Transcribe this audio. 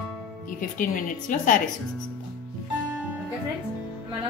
ఈ 15 మినిట్స్లో saris చూసేసుకుందాం. Okay friends, మనం